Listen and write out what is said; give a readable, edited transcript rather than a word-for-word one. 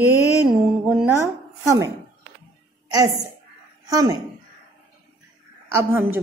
ये नून गुन्ना हमें, ऐसे हमें। अब हम जो